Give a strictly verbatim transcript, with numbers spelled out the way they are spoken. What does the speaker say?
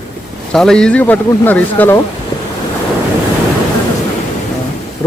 చాలా ఈజీగా పట్టుకుంటున్నారు ఇసుకలో.